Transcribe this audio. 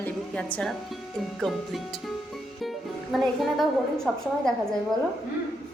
লেবু পেঁয়াজ ছাড়া ইনকমপ্লিট। মানে এখানে তো হরিণ সবসময় দেখা যায় বলো?